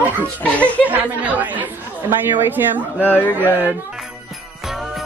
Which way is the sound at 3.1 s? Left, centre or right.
Left.